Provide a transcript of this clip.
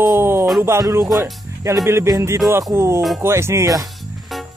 Lubang dulu kot. Yang lebih-lebih nanti tu aku korek sendiri lah.